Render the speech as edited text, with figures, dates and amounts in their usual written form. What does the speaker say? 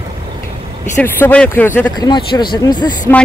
İşte bir soba yakıyoruz ya da klima açıyoruz dediğimizde siz